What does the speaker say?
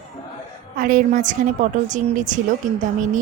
আর এর মাঝখানে পটল চিংড়ি ছিল, কিন্তু আমি।